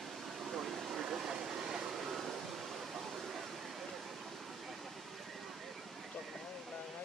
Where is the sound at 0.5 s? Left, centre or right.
Centre.